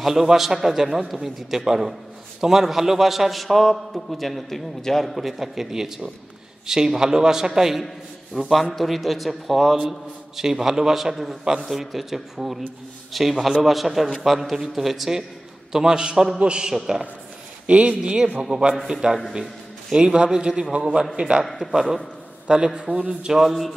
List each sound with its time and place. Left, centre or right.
0.0 s a man's voice: centre
5.1 s a man's voice: centre
8.7 s a man's voice: centre
9.8 s a man's voice: centre
17.6 s a man's voice: right
21.2 s a man's voice: right
21.6 s a man's voice: centre
22.8 s a man's voice: right
23.2 s a man's voice: centre